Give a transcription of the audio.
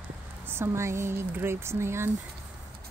Sa may grapes na yan.